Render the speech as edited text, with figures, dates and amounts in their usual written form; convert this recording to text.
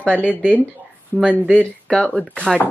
वाले दिन मंदिर का उद्घाटन।